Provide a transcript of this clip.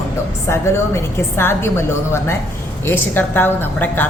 ഉണ്ടോ? സകലവും എനിക്ക് സാധ്യമല്ലോ എന്ന് പറഞ്ഞ യേശു കർത്താവ് നമ്മുടെ.